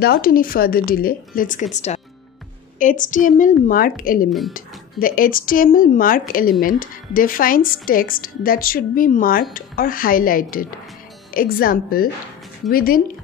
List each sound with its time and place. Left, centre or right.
0.0 s a woman's voice: left
4.3 s speech: centre
4.6 s a woman's voice: left